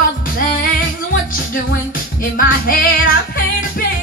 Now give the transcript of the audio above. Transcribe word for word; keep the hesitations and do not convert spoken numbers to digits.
All the things what you're doing in my head, I paint a picture.